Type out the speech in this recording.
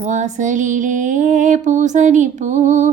வாசலிலே பூசணி பூ.